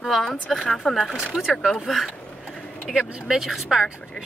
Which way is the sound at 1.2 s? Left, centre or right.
Centre.